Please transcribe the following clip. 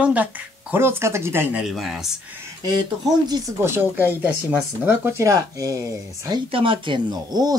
ンダック。これを使ったギターになります。本日ご紹介いたしますのがこちら、埼玉県の大